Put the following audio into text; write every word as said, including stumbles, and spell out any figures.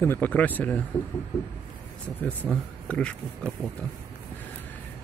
И покрасили, соответственно, крышку капота.